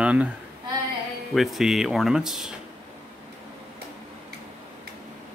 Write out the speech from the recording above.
Done with the ornaments.